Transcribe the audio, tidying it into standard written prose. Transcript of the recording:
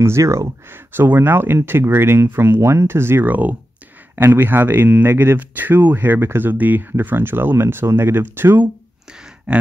0. So we're now integrating from 1 to 0, and we have a negative 2 here because of the differential element. So negative 2, and